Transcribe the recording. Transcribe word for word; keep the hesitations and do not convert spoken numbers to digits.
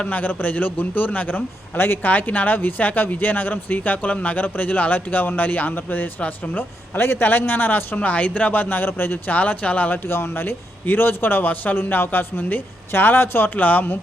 నగర ప్రజలు, గుంటూరు నగరం, అలాగే కాకినాడ, విశాఖ, విజయనగరం, శ్రీకాకుళం నగర ప్రజలు అలర్ట్గా ఉండాలి ఆంధ్రప్రదేశ్ రాష్ట్రంలో. అలాగే తెలంగాణ రాష్ట్రంలో హైదరాబాద్ నగర ప్రజలు చాలా చాలా అలర్ట్గా ఉండాలి. ఈరోజు కూడా వర్షాలు ఉండే అవకాశం ఉంది. చాలా చోట్ల.